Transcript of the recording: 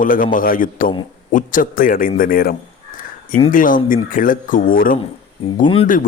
உலக மகாயுத்தம் உச்சத்தை அடைந்த நேரம். இங்கிலாந்தின் கிழக்கு ஓரம் குண்டு.